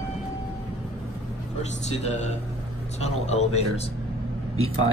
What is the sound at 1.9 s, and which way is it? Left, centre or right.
Speech, left.